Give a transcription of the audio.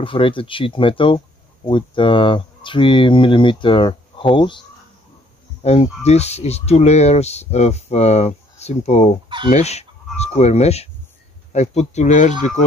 Perforated sheet metal with 3 mm holes, and this is two layers of simple mesh, square mesh. I put two layers because